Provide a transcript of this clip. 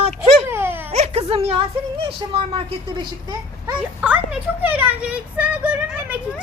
Tüh. Evet. Eh kızım ya, senin ne işin var markette Beşik'te? Ya anne, çok eğlenceli. Sana görünmemek için.